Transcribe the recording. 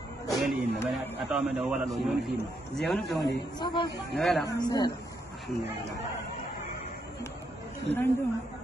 Weli innde, mene a tawa meɗen o wala ɗo jooni fii ma. Zewnu ɓe woni? Ça va. No wela? Seeɗa. Alhamdulillah.